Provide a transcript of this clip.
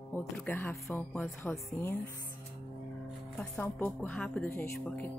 Outro garrafão com as rosinhas. Passar um pouco rápido, gente, porque